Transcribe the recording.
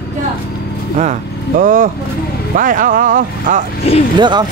ໄປ ເອົາ ເລືອກເອົາ